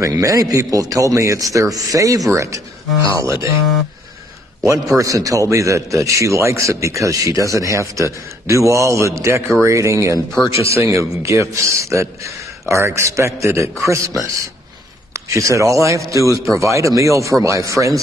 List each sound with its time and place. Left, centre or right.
0.0 s a man's voice: right
4.6 s a man's voice: right